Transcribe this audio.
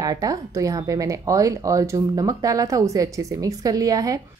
आटा। तो यहाँ पे मैंने ऑयल और जो नमक डाला था उसे अच्छे से मिक्स कर लिया है।